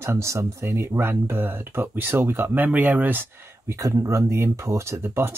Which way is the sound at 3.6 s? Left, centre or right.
Right.